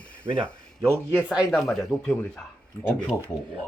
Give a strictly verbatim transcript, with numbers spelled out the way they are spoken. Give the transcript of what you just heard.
왜냐, 여기에 쌓인단 말이야. 노폐물이 다. 이쪽에. 엄청 아파. 와.